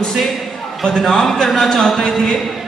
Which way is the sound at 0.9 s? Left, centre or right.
Centre.